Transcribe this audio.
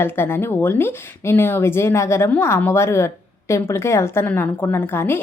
వెళ్తానని. ఓన్లీ నేను విజయనగరము అమ్మవారి టెంపుల్కే వెళ్తానని అనుకున్నాను. కానీ.